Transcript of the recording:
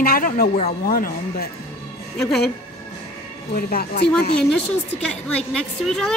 I don't know where I want them, but. Okay. What about like Do you want the initials to get like next to each other?